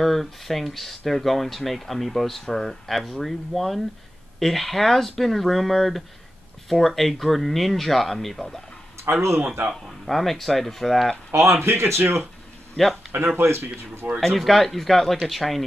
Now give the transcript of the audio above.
Thinks they're going to make amiibos for everyone. It has been rumored for a Greninja amiibo, though. I really want that one. I'm excited for that. Oh, I'm Pikachu! Yep. I never played as Pikachu before. And you've got like a Chinese.